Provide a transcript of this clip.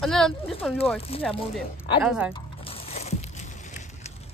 And then this one's yours. You have moved it. Okay.